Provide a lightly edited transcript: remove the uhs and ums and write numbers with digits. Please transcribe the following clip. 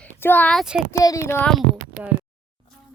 જો આ છે કેરીનો આંબો.